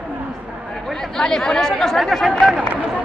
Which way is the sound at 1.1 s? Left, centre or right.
Centre.